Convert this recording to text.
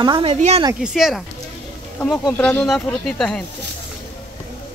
Más mediana quisiera. Estamos comprando una frutita, gente.